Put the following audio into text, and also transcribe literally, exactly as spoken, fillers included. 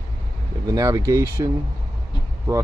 You have the navigation,